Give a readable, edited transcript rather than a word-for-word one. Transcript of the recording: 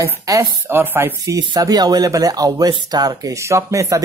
5S और 5C सभी available है अवेस्टार के शॉप में। सभी।